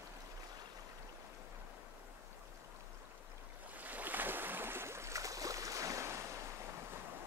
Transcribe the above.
(no speech)